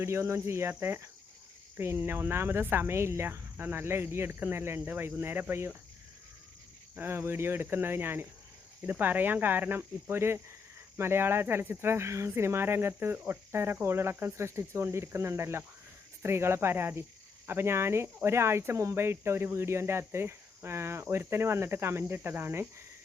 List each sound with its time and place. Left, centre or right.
0.0 s speech: right
6.9 s speech: right